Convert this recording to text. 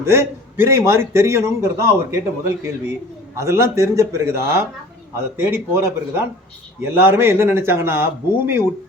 வந்து பிறை மாதிரி தெரியணுங்கிறது தான் அவர் கேட்ட முதல் கேள்வி. அதெல்லாம் தெரிஞ்ச பிறகுதான், அதை தேடி போற பிறகுதான் எல்லாருமே என்ன நினைச்சாங்கன்னா, பூமி.